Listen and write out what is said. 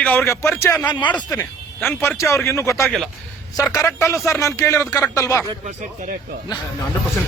ಈಗ ಅವ್ರಿಗೆ ಪರಿಚಯ ನಾನು ಮಾಡಿಸ್ತೀನಿ. ನನ್ನ ಪರಿಚಯ ಅವ್ರಿಗೆ ಇನ್ನೂ ಗೊತ್ತಾಗಿಲ್ಲ ಸರ್. ಕರೆಕ್ಟ್ ಅಲ್ಲ ಸರ್? ನಾನು ಕೇಳಿರೋದು ಕರೆಕ್ಟ್ ಅಲ್ವಾ? 100% correct. 100%.